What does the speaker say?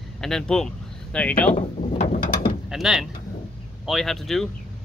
And then boom, there you go. And then all you have to do